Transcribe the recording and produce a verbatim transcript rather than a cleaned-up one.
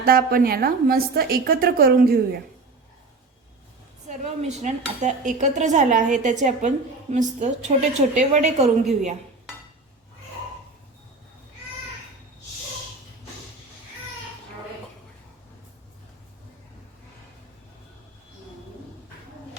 आता आपण याला मस्त एकत्र करून घेऊया. सर्व मिश्रण आता एकत्र झालं आहे, त्याचे आपण मस्त छोटे छोटे वडे करून घेऊया.